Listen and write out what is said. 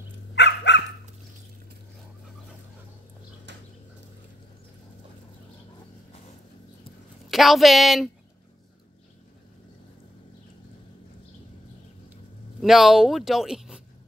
Calvin! No, don't.